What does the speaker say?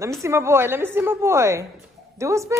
Let me see my boy. Let me see my boy. Do a spin.